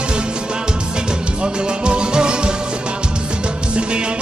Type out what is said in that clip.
Ó meu amor, se tem amor.